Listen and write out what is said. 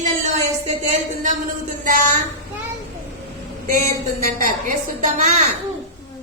నీళ్ళల్లో వేస్తే తేలుతుందా మునుగుతుందా? తేలుతుందంట. వేస్తుందామా?